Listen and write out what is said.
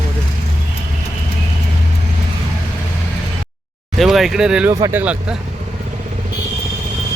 हे बघा, इकडे रेल्वे फाटक लागतं.